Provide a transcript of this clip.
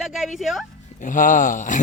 લગાવી છે હો. હા.